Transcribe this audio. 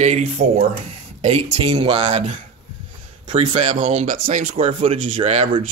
84, 18 wide, prefab home, about the same square footage as your average.